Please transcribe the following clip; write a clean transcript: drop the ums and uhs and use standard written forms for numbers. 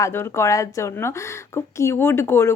আদর করার জন্য। খুব কিউট গরু।